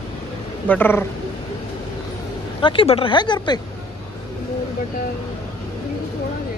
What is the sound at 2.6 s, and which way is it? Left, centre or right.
Speech, centre.